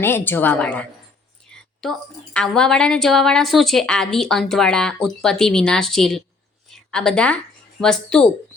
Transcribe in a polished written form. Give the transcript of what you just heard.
અને જવાવાળા. તો આવવાવાળા અને જવાવાળા શું છે? આદિ અંતવાળા, ઉત્પત્તિ વિનાશશીલ, આ બધા વસ્તુ.